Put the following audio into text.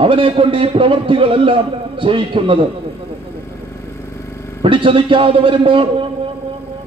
അവനെ കൊണ്ട് ഈ പ്രവൃത്തികളെല്ലാം ചെയ്യിക്കുന്നത്. പിടിച്ചു നിൽക്കാതെ വരുമ്പോൾ.